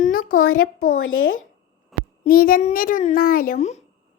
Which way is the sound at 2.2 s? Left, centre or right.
Left.